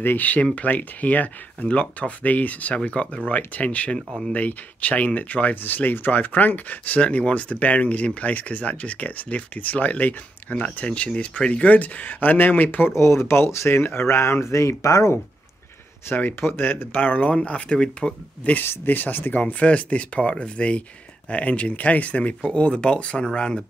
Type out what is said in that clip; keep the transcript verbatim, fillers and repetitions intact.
The shim plate here and locked off these so we've got the right tension on the chain that drives the sleeve drive crank. Certainly once the bearing is in place, because that just gets lifted slightly and that tension is pretty good. And then we put all the bolts in around the barrel. So we put the, the barrel on after we'd put this, this has to go on first, this part of the uh, engine case. Then we put all the bolts on around the